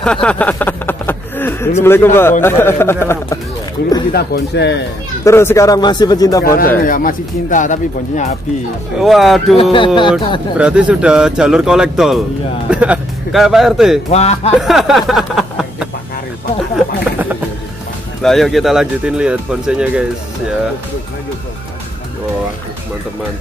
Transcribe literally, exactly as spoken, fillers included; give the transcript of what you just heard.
Assalamualaikum, Pak. Dulu pecinta bonsai. Terus sekarang masih pecinta bonsai? Ya masih cinta, tapi bonsainya habis. Waduh, berarti sudah jalur kolektor. Iya. Kayak Pak R T. Wah. Lah, ayo kita lanjutin lihat bonsainya guys ya. Wah, mantap-mantap.